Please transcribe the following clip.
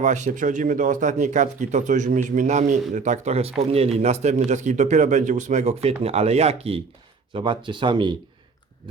Właśnie, przechodzimy do ostatniej kartki, to co już myśmy nami tak trochę wspomnieli. Następny Just Click dopiero będzie 8 kwietnia, ale jaki? Zobaczcie sami.